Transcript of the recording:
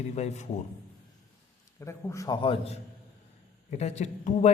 3/4। এটা খুব সহজ। এটা হচ্ছে 2 বাই।